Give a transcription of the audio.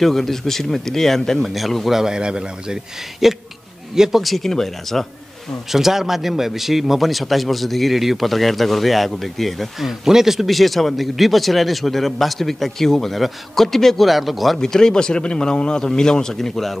त्यो गर्दै उसको श्रीमतीले यान त्यान भन्ने खालको कुराहरू आइरहेको बेलामा चाहिँ एकपक्षीय किन भइरहेछ? सञ्चार माध्यम भएपछि म पनि 27 वर्षदेखि रेडियो पत्रकारिता गर्दै आएको व्यक्ति होइन। कुनै त्यस्तो विषय छ भनेदेखि दुई पक्षलाई नै सोधेर वास्तविकता के हो भनेर कतिपय कुराहरू त घरभित्रै बसेर पनि मनाउन अथवा मिलाउन सकिने कुराहरू।